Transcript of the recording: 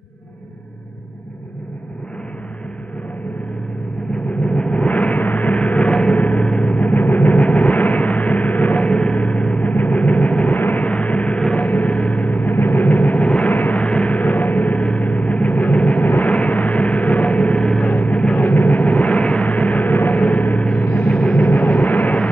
(no speech)